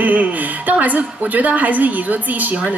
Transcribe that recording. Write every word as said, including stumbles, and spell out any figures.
但我还是我觉得还是以说自己喜欢的。